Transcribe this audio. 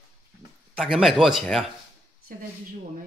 大概卖多少钱呀？现在就是我们。